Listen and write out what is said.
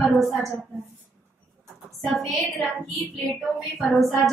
परोसा जाता है। सफेद रंग की प्लेटों में परोसा।